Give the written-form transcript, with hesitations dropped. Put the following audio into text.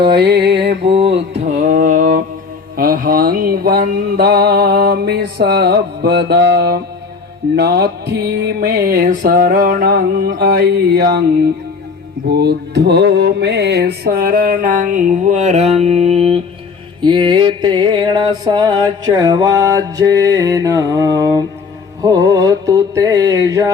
Ye buddha, ahaṃ vandāmi sabbadā. Natthi me saraṇaṃ aññaṃ, buddho me saraṇaṃ varaṃ. Etena saccavajjena hotu te